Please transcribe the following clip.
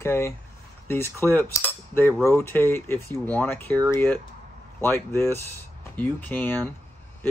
Okay, these clips, they rotate. If you want to carry it like this, you can.